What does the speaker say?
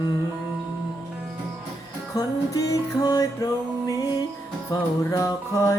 คนที่คอยตรงนี้ เฝ้ารอคอย